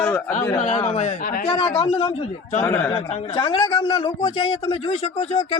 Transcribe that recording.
અત્યારે આ ગામનું નામ શું છે? ચાંગડા ગામના લોકો છે. અહીંયા તમે જોઈ શકો છો કે.